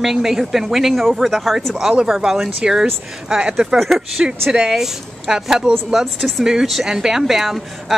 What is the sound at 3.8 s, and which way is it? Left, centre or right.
A woman's voice, centre.